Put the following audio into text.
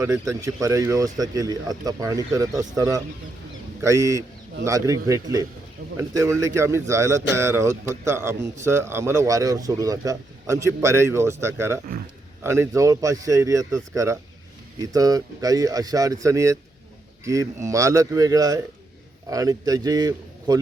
त्यांची पर्यायी व्यवस्था केली. आत्ता पाहणी करत असताना काही नागरिक भेटले आणि ते म्हणले की आम्ही जायला तयार आहोत, फक्त आम्हाला वाऱ्यावर सोडू नका, आमची पर्यायी व्यवस्था करा आणि जवळपासच्या एरियातच करा. इथं काही अशा अडचणी आहेत की मालक वेगळा आहे आणि त्याची खोली.